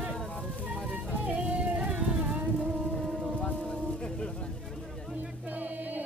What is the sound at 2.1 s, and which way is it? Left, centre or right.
Music, right.